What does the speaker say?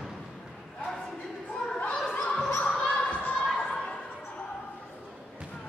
Addison, get in the corner. Addison!